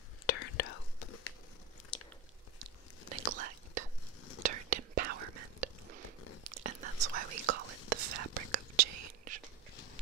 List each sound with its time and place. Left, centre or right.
0.3 s whispering: left
2.6 s whispering: right